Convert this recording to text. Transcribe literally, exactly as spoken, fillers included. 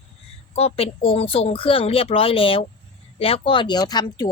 ก็เป็นองค์ทรงเครื่องเรียบร้อยแล้ว แล้วก็เดี๋ยวทำจั่ว